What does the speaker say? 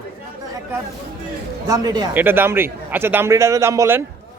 এটা দামরি। আচ্ছা, দামরিটার দাম বলেন।